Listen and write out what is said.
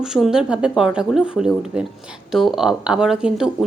সুন্দরভাবে পরোটাগুলো ফুলে উঠবে। তো আবারও কিন্তু।